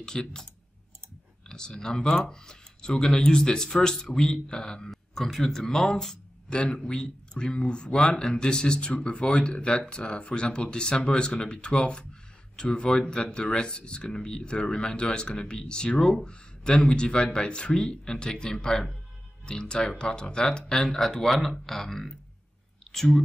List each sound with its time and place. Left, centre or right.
0.0 s speech: centre
1.5 s speech: centre